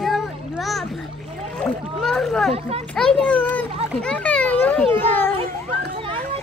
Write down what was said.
Mama, I don't want.